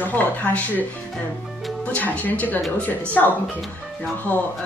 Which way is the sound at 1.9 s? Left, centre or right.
Left.